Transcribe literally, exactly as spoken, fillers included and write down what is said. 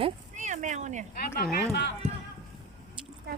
นี่อะแมวเนี่ย อ๋อ